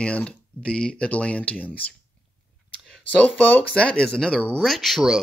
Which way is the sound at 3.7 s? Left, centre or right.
Left.